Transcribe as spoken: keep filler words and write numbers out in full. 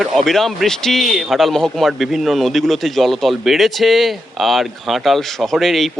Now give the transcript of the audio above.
অবিরাম বৃষ্টি, ঘাটাল মহকুমার বিভিন্ন নদীগুলোতে জলতল বেড়েছে, আর ঘাটাল শহরের এই।